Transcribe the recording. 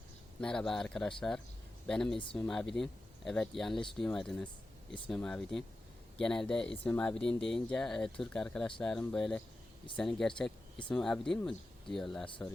Merhaba arkadaşlar. Benim ismim Abidin. Evet, yanlış duymadınız. İsmim Abidin. Genelde ismim Abidin deyince Türk arkadaşlarım böyle "Senin gerçek ismin Abidin mi?" diyorlar, soruyor.